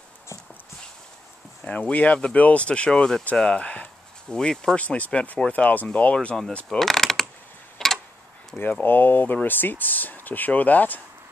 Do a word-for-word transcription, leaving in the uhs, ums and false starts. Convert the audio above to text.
And we have the bills to show that uh, we've personally spent four thousand dollars on this boat. We have all the receipts to show that.